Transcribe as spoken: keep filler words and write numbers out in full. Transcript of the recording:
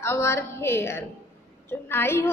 our hair. जो नाई।